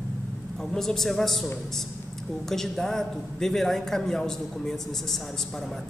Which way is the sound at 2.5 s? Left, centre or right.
Centre.